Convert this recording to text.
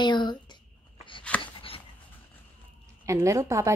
And little Baba